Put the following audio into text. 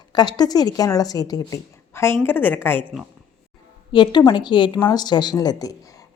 കഷ്ടിച്ച് ഇരിക്കാനുള്ള സീറ്റ് കിട്ടി. ഭയങ്കര തിരക്കായിരുന്നു. 8 മണിക്ക് ഏറ്റുമാനൂർ സ്റ്റേഷനിലെത്തി.